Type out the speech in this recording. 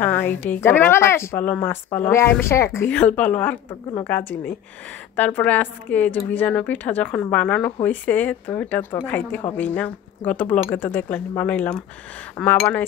এইটাই করো, পাখি পালো, মাছ পালো, বিড়াল পালো, আর তো কোনো কাজই নেই। তারপরে আজকে যে ভিজানো পিঠা যখন বানানো হয়েছে, তো এটা তো খাইতে হবেই না। গত ব্লগে তো দেখলেন বানাইলাম, মা বানাই।